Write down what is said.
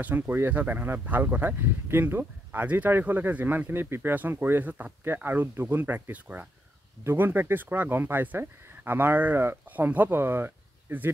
কৰি আছে, তেনেহ'লে ভাল কথা। কিন্তু আজিৰ তাৰিখলৈকে যিমানখিনি প্ৰিপেৰেশ্যন কৰি আছে, তাতকৈ আৰু দুগুণ প্ৰেক্টিছ কৰা, দুগুণ প্ৰেক্টিছ কৰা। গম পাইছে, আমাৰ সম্ভৱ। যি।